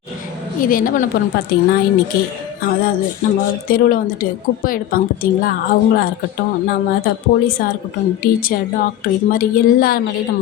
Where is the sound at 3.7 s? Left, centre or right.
Left.